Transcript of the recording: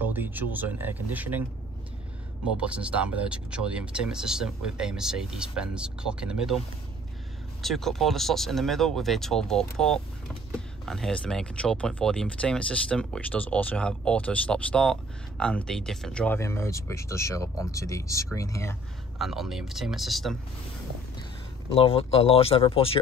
The dual zone air conditioning. More buttons down below to control the infotainment system with a Mercedes-Benz clock in the middle. Two cup holder slots in the middle with a 12-volt port. And here's the main control point for the infotainment system, which does also have auto stop start and the different driving modes, which does show up onto the screen here and on the infotainment system. A large leather upholstery.